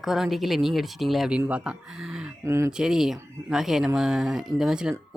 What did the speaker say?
வர வேண்டிய கில்லை நீங்கள் அடிச்சிட்டிங்களே அப்படின்னு பார்த்தான். சரி ஓகே, நம்ம இந்த மேட்ச்சில்.